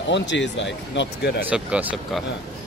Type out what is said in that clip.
音痴 is like not good at it. そっかそっか。